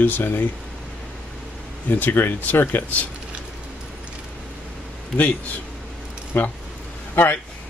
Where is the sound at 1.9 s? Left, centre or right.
Left.